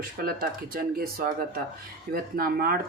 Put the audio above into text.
ಪುಷ್ಪಲತಾ ಕಿಚನ್ಗೆ ಸ್ವಾಗತ. ಇವತ್ತು ನಾ ಮಾಡ್ತಾ.